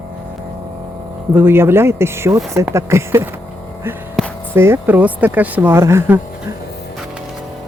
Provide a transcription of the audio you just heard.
Ви уявляєте, що це таке? Це просто кошмар.